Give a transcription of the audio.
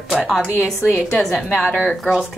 But obviously it doesn't matter. Girls